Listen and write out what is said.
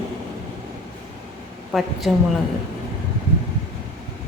പച്ചമുളക്.